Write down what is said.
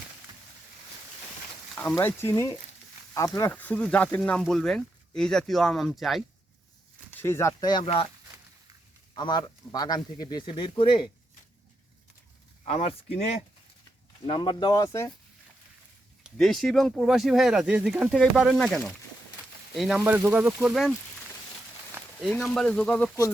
আমরাই চিনি, আপনারা শুধু জাতের নাম বলবেন, এই জাতীয় আম আমি চাই, সেই জাতটাই আমরা আমার বাগান থেকে বেছে বের করে আমার স্ক্রিনে নাম্বার দেওয়া আছে। দেশি এবং প্রবাসী ভাইয়েরা যে যেখান থেকেই পারেন না কেন এই নাম্বারে যোগাযোগ করবেন। এই নাম্বারে যোগাযোগ করলে।